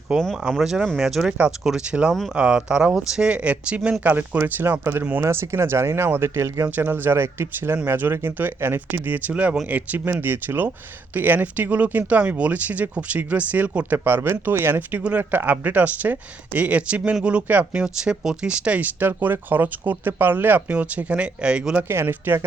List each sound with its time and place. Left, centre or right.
0.2 s speech: centre
0.6 s speech: centre
4.0 s speech: right
10.1 s speech: right; by 21.8 s centre
21.8 s speech: right